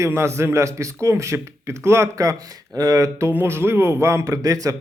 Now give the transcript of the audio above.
У нас земля з піском, ще підкладка, то, можливо, вам прийдеться.